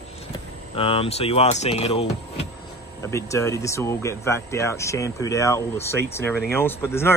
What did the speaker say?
So you are seeing it all a bit dirty. This will all get vacked out, shampooed out, all the seats and everything else, but there's no